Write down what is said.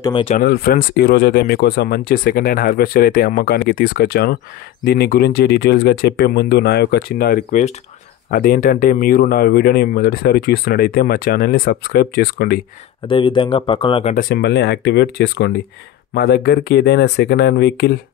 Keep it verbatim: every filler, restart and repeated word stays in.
To my channel friends. ఈ రోజైతే మీకోసం మంచి second hand harvester అయితే అమ్మకానికి తీసుకొచ్చాను. దీని గురించి డీటెయిల్స్గా చెప్పే ముందు నా యొక్క చిన్న రిక్వెస్ట్ అదేంటంటే, మీరు నా వీడియోని మొదటిసారి చూస్తున్నట్టయితే మా ఛానల్ని సబ్స్క్రైబ్ చేసుకోండి. అదేవిధంగా పక్కన గంట సింబల్ని యాక్టివేట్ చేసుకోండి. మా దగ్గరికి ఏదైనా second hand vehicle.